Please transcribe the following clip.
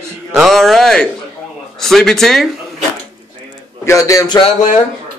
All right. Sleepy T. Goddamn Triveland.